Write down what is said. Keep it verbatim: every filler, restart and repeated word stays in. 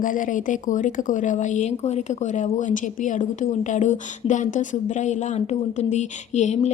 గంగాధర్ అయితే కోరిక కోరావా, ఏం కోరిక కోరావు అని చెప్పి అడుగుతూ ఉంటాడు. దాంతో శుభ్ర ఇలా అంటూ ఉంటుంది, ఏం.